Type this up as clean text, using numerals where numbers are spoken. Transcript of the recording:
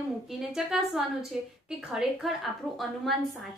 મૂકીને ચકાસવાનું છે કે ખરેખર આપણું અનુમાન સાચું.